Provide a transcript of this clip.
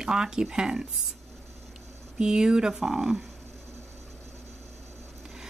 Occupants. Beautiful.